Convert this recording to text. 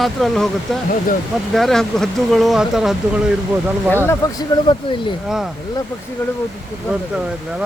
ಮಾತ್ರ ಅಲ್ಲಿ ಹೋಗುತ್ತೆ. ಹೌದು. ಮತ್ತು ಬೇರೆ ಹದ್ದುಗಳು, ಆ ಥರ ಹದ್ದುಗಳು ಇರ್ಬೋದು ಅಲ್ವಾ? ಎಲ್ಲ ಪಕ್ಷಿಗಳು ಬರ್ತದೆ ಇಲ್ಲಿ. ಎಲ್ಲ ಪಕ್ಷಿಗಳು ಬರ್ತವೆ ಇಲ್ಲಿ ಅಲ್ಲ?